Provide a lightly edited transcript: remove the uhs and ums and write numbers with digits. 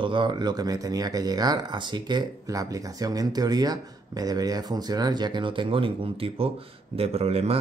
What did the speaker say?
Todo lo que me tenía que llegar, así que la aplicación en teoría me debería de funcionar, ya que no tengo ningún tipo de problema.